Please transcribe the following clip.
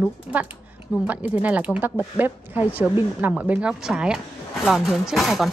Núm vặn như thế này là công tắc bật bếp, khay chứa pin cũng nằm ở bên góc trái ạ. Lòn hướng trước này còn.